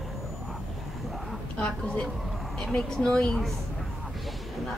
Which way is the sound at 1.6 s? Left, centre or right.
Centre.